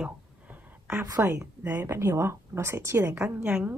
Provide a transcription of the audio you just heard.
A phẩy, đấy, bạn hiểu không? Nó sẽ chia thành các nhánh.